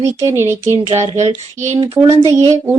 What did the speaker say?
நினைக்கின்றார்கள். என் குழந்தையே,